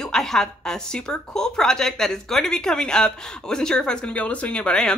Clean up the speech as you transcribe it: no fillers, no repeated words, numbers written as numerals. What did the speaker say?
I have a super cool project that is going to be coming up. I wasn't sure if I was going to be able to swing it, but I am.